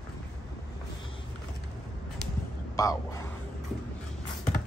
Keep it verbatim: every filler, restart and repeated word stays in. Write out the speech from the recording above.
Pow.